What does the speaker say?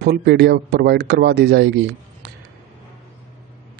Full PDF provide करवा दी जाएगी।